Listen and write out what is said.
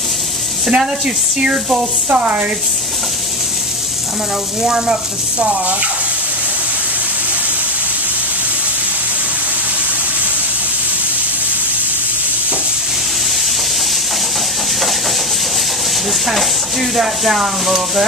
So now that you've seared both sides, I'm going to warm up the sauce. Just kind of stew that down a little bit.